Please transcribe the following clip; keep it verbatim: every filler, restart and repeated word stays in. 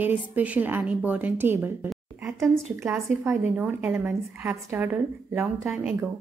Very special and important table. Attempts to classify the known elements have started long time ago.